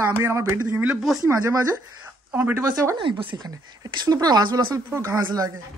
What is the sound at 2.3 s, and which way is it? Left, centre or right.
Speech, right.